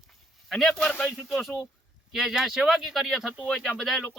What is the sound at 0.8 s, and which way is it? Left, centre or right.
Speech, centre.